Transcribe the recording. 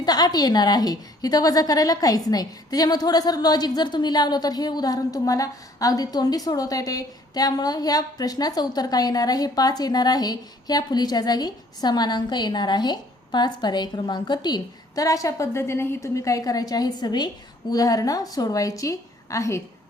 इथं 8 येणार आहे. इथं वजा करायला काहीच नाही. त्याच्यामुळे थोडंसं लॉजिक जर तुम्ही लावलं तर हे उदाहरण तुम्हाला अगदी तोंडी सोडवता येते. त्यामुळं ह्या प्रश्नाचं उत्तर काय येणार आहे? 5 येणार आहे. ह्या फुलीच्या जागी समान अंक येणार आहे 5, पर्याय क्रमांक 3. तर अशा पद्धतीने ही तुम्ही काय करायची आहेत, सगळी उदाहरणं सोडवायची आहेत.